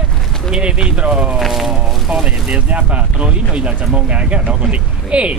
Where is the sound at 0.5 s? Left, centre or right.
Right.